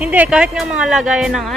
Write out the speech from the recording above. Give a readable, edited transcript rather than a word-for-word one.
Hindi, kahit nga mga lagayan ng